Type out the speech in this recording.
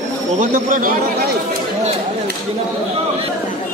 Over तो पूरा।